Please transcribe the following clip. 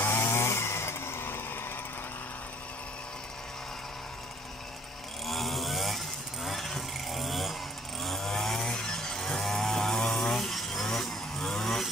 (no speech)